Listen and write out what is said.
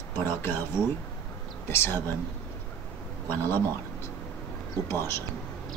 Però que avui deceben quan a la mort oposen.